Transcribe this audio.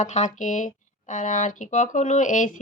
থাকে তারা আর কি কখনো এই।